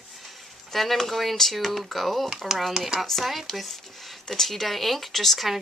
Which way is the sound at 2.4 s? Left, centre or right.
Centre.